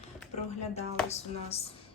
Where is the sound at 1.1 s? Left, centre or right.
Centre.